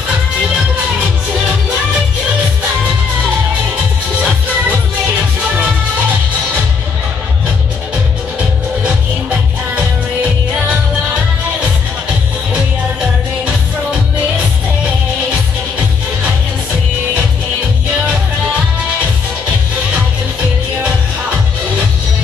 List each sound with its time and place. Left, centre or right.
4.2 s music: centre